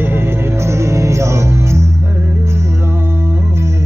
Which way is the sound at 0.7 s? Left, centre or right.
Right.